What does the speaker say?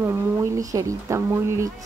Muy ligerita, muy líquida.